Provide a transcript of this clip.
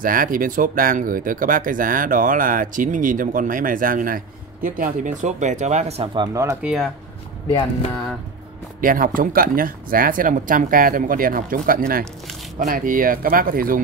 Giá thì bên shop đang gửi tới các bác cái giá đó là 90.000 cho một con máy mài dao như này. Tiếp theo thì bên shop về cho bác cái sản phẩm đó là cái đèn học chống cận nhá. Giá sẽ là 100k cho một con đèn học chống cận như này. Con này thì các bác có thể dùng.